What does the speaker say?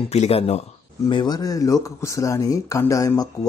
පිළිගන්නවා. මෙවර ලෝක කුසලානයේ කණ්ඩායමක්.